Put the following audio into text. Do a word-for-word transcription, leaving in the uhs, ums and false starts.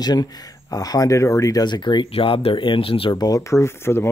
Uh, Honda already does a great job. Their engines are bulletproof for the most.